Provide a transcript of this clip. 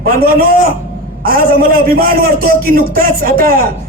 बांधवांनो, आज आम्हाला अभिमान वाटतो की नुकताच आता.